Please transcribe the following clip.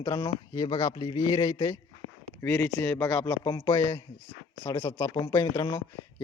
मित्रांनो, हे बघा आपली विहीर आहे इथे. विहिरीचे बघा आपला पंप आहे, 7.5चा पंप आहे मित्रांनो.